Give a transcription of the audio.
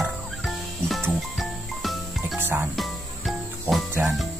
Ucup, Iksan, Ojan.